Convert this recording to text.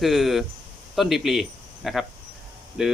คือต้นดีปลีนะครับ หรือ